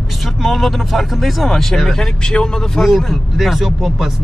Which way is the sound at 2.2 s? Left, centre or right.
Centre.